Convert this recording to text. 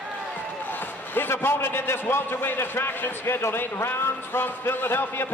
His opponent in this welterweight attraction scheduled 8 rounds from Philadelphia,